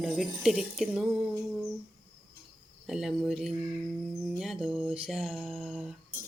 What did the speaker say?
വിട്ടിരിക്കുന്നു. നല്ല മുരിഞ്ഞ ദോശ.